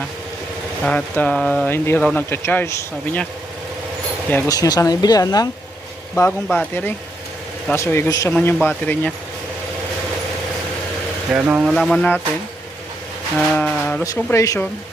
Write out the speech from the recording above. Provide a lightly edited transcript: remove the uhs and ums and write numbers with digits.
At hindi raw nagcha-charge, sabi niya. Kaya gusto niya sana ibilihan ng bagong battery. Kaso gusto man yung battery niya. Kaya nung nalaman natin, loose compression.